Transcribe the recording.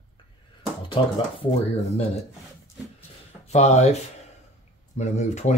I'll talk about 4 here in a minute. 5, I'm going to move 20